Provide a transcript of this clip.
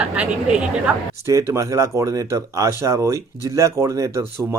അനുഗ്രഹിക്കണം. സ്റ്റേറ്റ് മഹിളാ കോർഡിനേറ്റർ ആശാ റോയ്, ജില്ലാ കോർഡിനേറ്റർ സുമ.